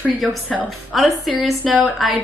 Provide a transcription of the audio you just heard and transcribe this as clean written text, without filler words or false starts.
Treat yourself. On a serious note, I